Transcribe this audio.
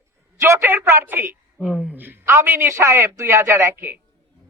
জোটের প্রার্থী আমিনী সাহেব 2001-এ।